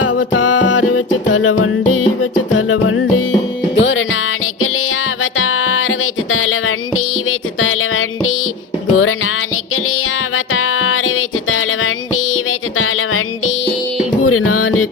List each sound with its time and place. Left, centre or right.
0.1 s music: left
5.2 s music: left